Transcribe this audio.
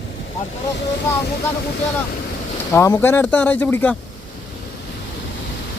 അടുത്ത പ്രാവശ്യം വരുമ്പോ ആമൂക്കാനെ കൂട്ടിയാലോ? ആമുക്കാനെ അടുത്ത ഞായറാഴ്ച പിടിക്കാം.